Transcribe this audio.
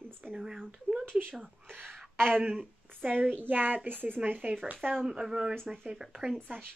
It's been around. I'm not too sure. So yeah, this is my favourite film. Aurora is my favourite princess.